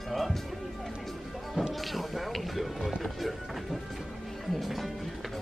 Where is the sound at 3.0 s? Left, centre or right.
Centre.